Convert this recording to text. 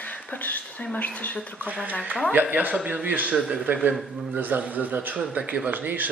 Patrzysz, tutaj masz coś wydrukowanego. Ja sobie jeszcze, tak powiem, zaznaczyłem takie ważniejsze.